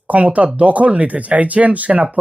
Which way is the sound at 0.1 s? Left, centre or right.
Right.